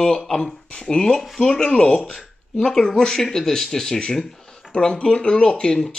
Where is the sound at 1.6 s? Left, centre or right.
Left.